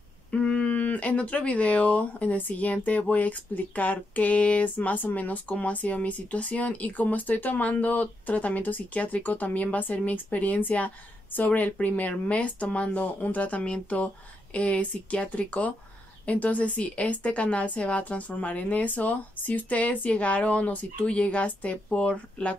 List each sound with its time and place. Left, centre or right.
0.3 s speech: centre